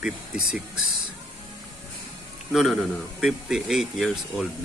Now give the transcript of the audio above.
56. No. 58 years old.